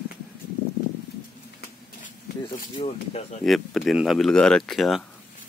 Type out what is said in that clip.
ये पुदीना भी लगा रखा।